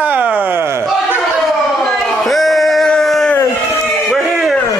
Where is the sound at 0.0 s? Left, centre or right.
Right.